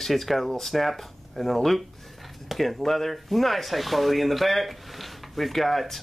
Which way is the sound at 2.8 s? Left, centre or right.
Centre.